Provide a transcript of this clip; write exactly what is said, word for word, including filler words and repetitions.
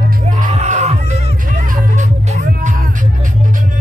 (no speech)